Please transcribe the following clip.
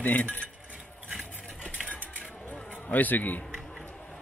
Dentro. Olha isso aqui.